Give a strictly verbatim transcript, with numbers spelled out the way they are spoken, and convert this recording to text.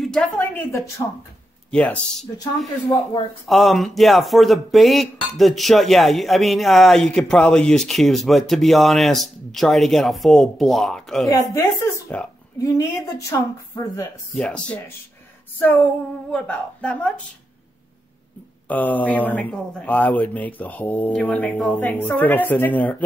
You definitely need the chunk. Yes. The chunk is what works. Um, yeah, for the bake, the chunk, yeah, I mean, uh, you could probably use cubes, but to be honest, try to get a full block of, Yeah, this is, yeah. you need the chunk for this Yes. dish. So what about that much? Or you wanna make the whole thing? I would make the whole. You wanna make the whole thing? So we're gonna stick fit in there.